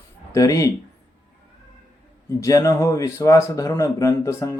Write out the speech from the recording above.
तरी जन हो विश्वास धरून ग्रंथसंग.